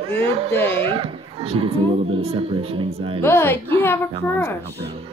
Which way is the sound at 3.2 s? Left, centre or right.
Centre.